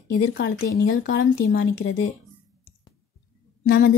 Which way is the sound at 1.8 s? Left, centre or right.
Left.